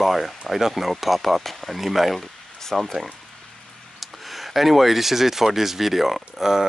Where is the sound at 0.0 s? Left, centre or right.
Centre.